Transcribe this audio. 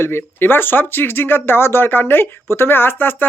এবার সব চিক্স জিঙ্কার দেওয়ার দরকার নেই, প্রথমে আস্তে আস্তে।